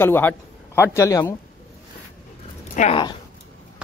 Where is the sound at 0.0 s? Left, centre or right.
Centre.